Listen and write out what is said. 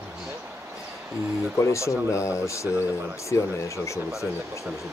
¿Y cuáles son las opciones o soluciones que ustedes?